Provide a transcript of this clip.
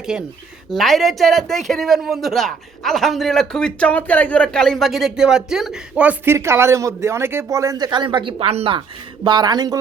দেখেন, লাইরে চাইরা দেখে নেবেন বন্ধুরা। আলহামদুলিল্লাহ, খুবই চমৎকার এক জোড়া কালিম পাখি দেখতে পাচ্ছেন, অস্থির কালারের মধ্যে। অনেকেই বলেন যে কালিম পাখি পান না বা রানিং।